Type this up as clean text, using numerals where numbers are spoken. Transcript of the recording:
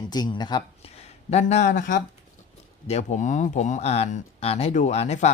จริงนะครับ ด้านหน้านะครับ เดี๋ยวผมอ่านให้ดูอ่านให้ฟัง